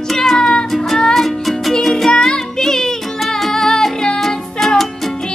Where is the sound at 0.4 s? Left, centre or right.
Left.